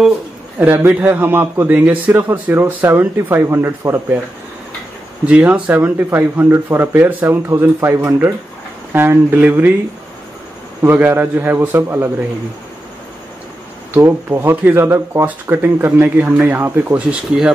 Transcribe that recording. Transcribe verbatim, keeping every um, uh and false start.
Rabbit है हम आपको देंगे सिर्फ और सिर्फ seventy five hundred for a pair. जी हाँ, seventy five hundred for a pair, seven thousand five hundred and delivery वगैरह जो है वो सब अलग रहेगी। तो बहुत ही ज़्यादा कॉस्ट कटिंग करने की हमने यहाँ पे कोशिश की है।